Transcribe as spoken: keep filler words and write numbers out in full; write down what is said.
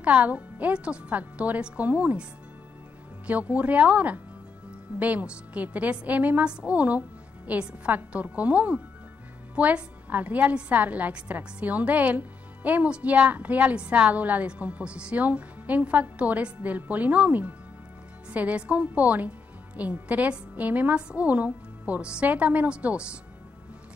Sacado estos factores comunes. ¿Qué ocurre ahora? Vemos que tres eme más uno es factor común, pues al realizar la extracción de él, hemos ya realizado la descomposición en factores del polinomio. Se descompone en tres eme más uno por z menos dos.